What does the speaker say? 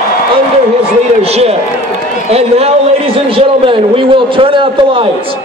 Under his leadership. And now, ladies and gentlemen, we will turn out the lights.